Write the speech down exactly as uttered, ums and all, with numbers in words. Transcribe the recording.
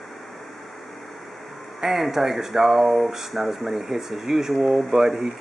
And Tiger's Dogs, not as many hits as usual, but he